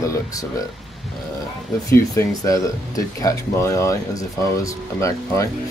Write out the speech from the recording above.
The looks of it. A few things there that did catch my eye, as if I was a magpie.